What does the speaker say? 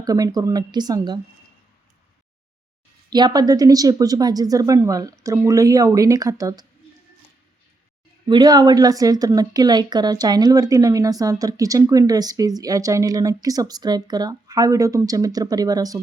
Comment करून नक्की सांगा. या पद्धतीने शेपूची भाजी जर बनवाल तर मुलंही आवडीने खातात. व्हिडिओ आवडला असेल तर नक्की लाईक करा. चॅनलवरती नवीन असाल तर kitchen queen recipes या चॅनलला नक्की सबस्क्राईब करा. हा व्हिडिओ तुमच्या मित्रपरिवारासोबत.